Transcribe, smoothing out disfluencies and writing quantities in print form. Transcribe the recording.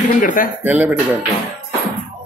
Depend करता है। खेलने पे डिपेंड करता है।